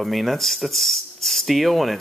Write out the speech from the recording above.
I mean, that's steel, and